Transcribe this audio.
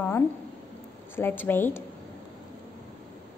On. So let's wait.